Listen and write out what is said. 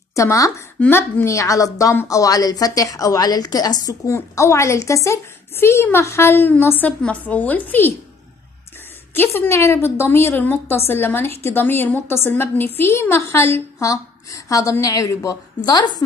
تمام، مبني على الضم أو على الفتح أو على السكون أو على الكسر في محل نصب مفعول فيه. كيف بنعرب الضمير المتصل؟ لما نحكي ضمير متصل مبني في محل، هذا بنعربه ظرف.